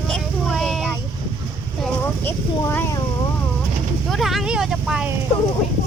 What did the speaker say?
เก๊กฮวย โอ้เก๊กฮวยอ๋อ ดูทางที่เราจะไป